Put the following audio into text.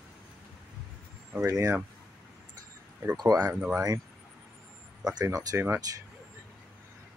I really am. I got caught out in the rain. Luckily not too much.